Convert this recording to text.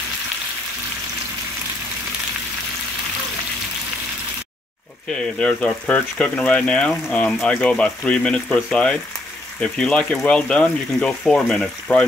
Okay, there's our perch cooking right now. I go about 3 minutes per side. If you like it well done, you can go 4 minutes. Probably